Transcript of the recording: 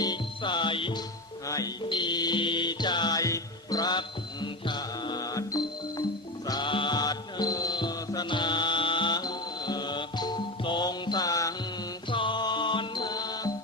สัยให้มีใจ รักชาติ ศาสนา ทรงสั่งสอน